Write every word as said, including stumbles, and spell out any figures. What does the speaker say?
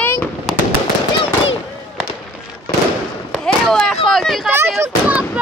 Heel erg groot. Die gaat heel trappen.